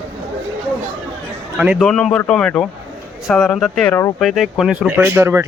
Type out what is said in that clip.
आणि 2 number tomato साधारणतः 13 रुपये ते 19 रुपये दर भेटला.